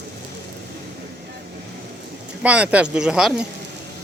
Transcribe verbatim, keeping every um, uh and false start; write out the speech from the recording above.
Тюльпани теж дуже гарні.